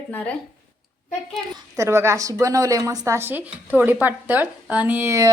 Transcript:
भेटणार आहे. तर बघा, अशी बनवले मस्त अशी थोडी पातळ आणि.